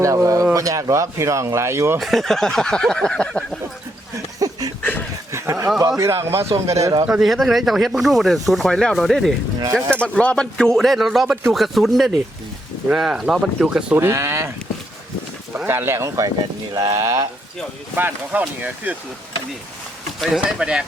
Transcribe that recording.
แล้วก็บ่ยากดอกพี่น้องหลายอยู่ บอกพี่น้องมาส่งก็ได้ดอก เจ้าสิเฮ็ดจังไดเจ้าเฮ็ดเบิ่งดูเด้อสูตรข่อยแล้วเราเด้นี่ยังแต่รอบรรจุเด้รอบรรจุกระสุนเด้นี่รอบรรจุกระสุน ประการแรกของข่อยกันนี่ละบ้านของเขานี่ก็คือสูตรอันนี้ไปใช้ปลาแดก